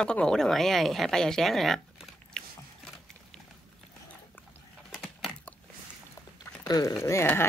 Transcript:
Không có ngủ đâu ngoại ơi, 2-3 giờ sáng rồi ạ. Ừ, hết.